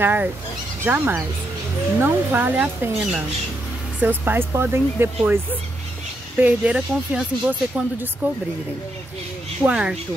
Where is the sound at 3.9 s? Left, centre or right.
Right.